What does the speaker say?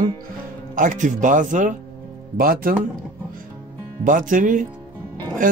Active buzzer, button, battery.